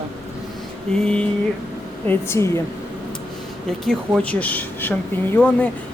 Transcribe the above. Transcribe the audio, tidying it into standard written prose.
І ці, які хочеш шампіньйони.